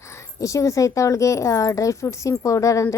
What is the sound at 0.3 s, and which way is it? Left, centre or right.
A woman's voice, left.